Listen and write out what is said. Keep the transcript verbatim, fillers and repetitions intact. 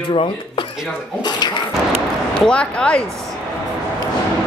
Drunk. Black ice.